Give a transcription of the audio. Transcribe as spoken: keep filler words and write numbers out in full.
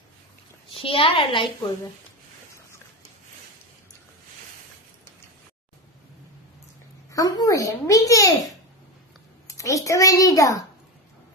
Share আর like করবে। হাম্পু heavy taste স্ট্রবেরিটা।